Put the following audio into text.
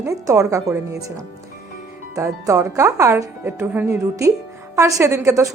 তড়কা করে নিয়েছিলাম। তা তড়কা আর একটুখানি রুটি। আর সেদিনকে তো।